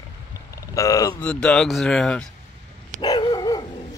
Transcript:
Oh, the dogs are out.